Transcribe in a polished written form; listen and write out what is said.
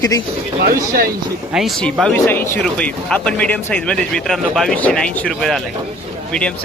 किती? 2280. 80, 2280 रुपये. हा पण मीडियम साईज मध्ये मित्रांनो, 2280 रुपये झालाय मीडियम.